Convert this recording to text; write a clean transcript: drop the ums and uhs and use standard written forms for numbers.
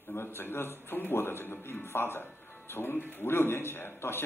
那么整个中国的整个 BIM 发展，从5、6年前到现。